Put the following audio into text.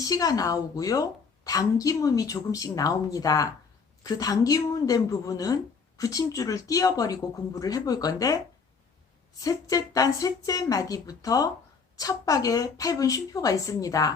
시가 나오고요. 당김음이 조금씩 나옵니다. 그 당김음 된 부분은 붙임줄을 띄어버리고 공부를 해볼 건데 셋째 단 셋째 마디부터 첫 박에 8분 쉼표가 있습니다.